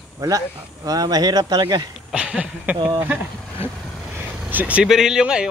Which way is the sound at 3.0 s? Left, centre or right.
Right.